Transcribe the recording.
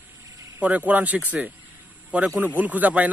পরে কোরআন শিখছে, পরে কোনো ভুল খুঁজা পায় না।